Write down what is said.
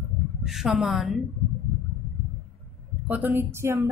সমান কত নিচ্ছি আমরা?